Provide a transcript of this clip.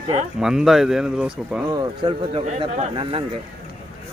ಮಂದ ಇದೆ ಏನಿದ್ರು ಸ್ವಲ್ಪ. ಸ್ವಲ್ಪ ದೊಡ್ಡದಪ್ಪ ನನ್ನಂಗೆ.